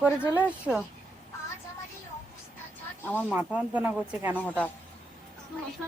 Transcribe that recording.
করে চলে এসছো? আমার মাথা যন্ত্রণা করছে কেন হঠাৎ?